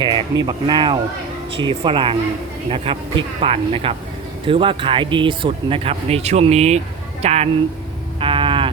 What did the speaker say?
ขกมีบักนาวชีฝรั่งนะครับพริกปั่นนะครับ ถือว่าขายดีสุดนะครับในช่วงนี้จาน